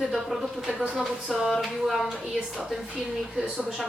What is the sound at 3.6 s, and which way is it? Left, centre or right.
Speech, centre.